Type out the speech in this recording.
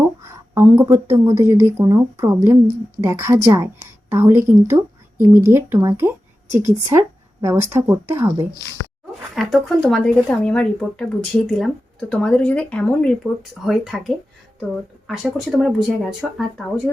অঙ্গ প্রত্যঙ্গতে যদি কোনো প্রবলেম দেখা যায়, তাহলে কিন্তু ইমিডিয়েট তোমাকে চিকিৎসার ব্যবস্থা করতে হবে। এতক্ষণ তোমাদেরকে তো আমি আমার রিপোর্টটা বুঝিয়ে দিলাম। তো তোমাদেরও যদি এমন রিপোর্ট হয়ে থাকে, তো আশা করছি তোমরা বুঝে গেছো। আর তাও যদি